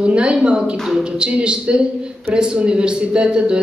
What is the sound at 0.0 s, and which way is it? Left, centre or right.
A woman's voice, right.